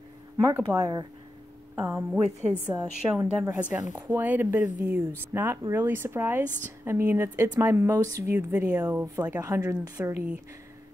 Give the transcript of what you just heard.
Markiplier, with his show in Denver, has gotten quite a bit of views. Not really surprised. I mean, it's my most viewed video of like 130.